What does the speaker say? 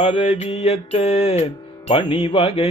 அரவியத்த பணிவகை.